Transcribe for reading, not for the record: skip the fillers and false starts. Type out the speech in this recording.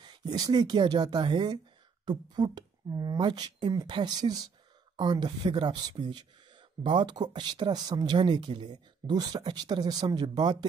ये इसलिए किया जाता है to put much emphasis on the figure of speech, बात को अच्छी तरह समझाने के लिए, दूसरा अच्छी तरह से समझे, बात पे।